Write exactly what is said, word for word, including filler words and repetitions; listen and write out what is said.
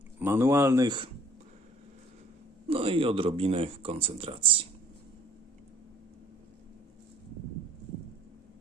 Manualnych, no i odrobinę koncentracji.